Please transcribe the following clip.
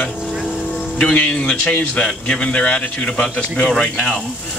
Doing anything to change that, given their attitude about this bill right now.